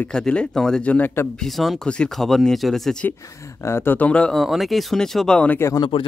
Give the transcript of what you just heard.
পরীক্ষা দিলে তোমাদের জন্য একটা ভীষণ খুশির খবর নিয়ে চলে এসেছি। তো তোমরা অনেকেই শুনেছো বা অনেকে এখনও পর্যন্ত।